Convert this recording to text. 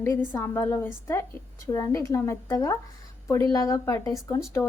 ఇది సాంబార్లో వేస్తే చూడండి ఇట్లా మెత్తగా పొడిలాగా పట్టేసుకొని స్టోర్.